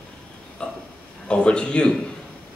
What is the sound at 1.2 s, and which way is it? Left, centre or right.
Speech, centre.